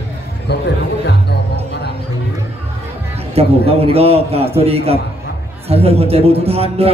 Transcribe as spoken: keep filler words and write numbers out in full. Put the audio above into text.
สมเด็จพระพุทธจารย์โตพงศ์พระรามศรี ครับผมครับวันนี้ก็กราบสวัสดีกับ สาธุชนคนใจบุญทุกท่านด้วย。